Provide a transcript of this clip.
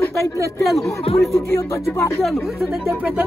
tá entretendo, por isso que eu tô te batendo. Cê tá interpretando.